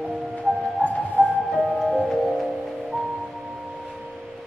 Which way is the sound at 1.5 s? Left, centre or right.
Centre.